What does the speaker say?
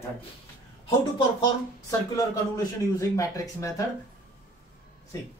How to perform circular convolution using matrix method? See.